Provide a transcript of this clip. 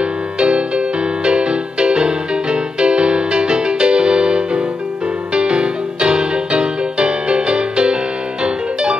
(no speech)